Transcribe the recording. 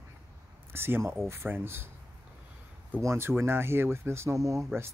Seeing my old friends. The ones who are not here with us no more, rest.